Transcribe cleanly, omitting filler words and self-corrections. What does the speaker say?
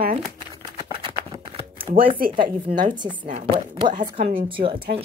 What is it that you've noticed now? What has come into your attention?